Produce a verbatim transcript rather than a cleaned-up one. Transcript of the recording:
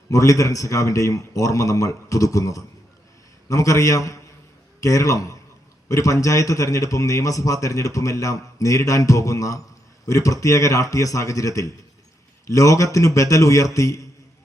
മുരളീധരൻ സഖാവിന്റെയും ഓർമ്മ നമ്മൾ പുതുക്കുന്നത്. നമുക്കറിയാം, കേരളം ഒരു പഞ്ചായത്ത് തെരഞ്ഞെടുപ്പും നിയമസഭാ തെരഞ്ഞെടുപ്പുമെല്ലാം നേരിടാൻ പോകുന്ന ഒരു പ്രത്യേക രാഷ്ട്രീയ സാഹചര്യത്തിൽ ലോകത്തിനു ബദൽ ഉയർത്തി.